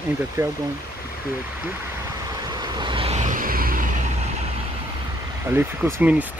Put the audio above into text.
Ainda tem algum aqui. Ali fica os mini.